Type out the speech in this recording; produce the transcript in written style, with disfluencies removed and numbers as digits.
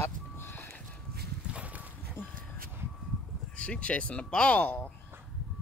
She chasing the ball.